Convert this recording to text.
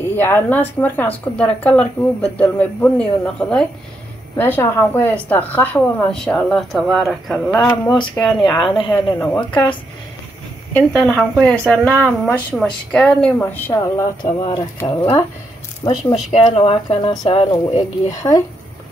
Iyo cananaaska markaan isku daray, colorkii wuu bedelmay, bunni uu noqday. Meeshan waxaan ku haystaa qaxwa, maasha Allah tabaaraka Allah. Mooskan iyo caanaheenina wakaas. Intan waxaan ku haysanaa mashmashkani, maasha Allah tabaaraka Allah. Mashmashkana waa kana, saan uu egyahay.